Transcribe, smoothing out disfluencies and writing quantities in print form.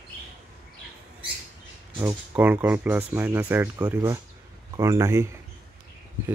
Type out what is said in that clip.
ଆଉ କ'ଣ କ'ଣ plus minus add କରିବା, କ'ଣ ନାହିଁ।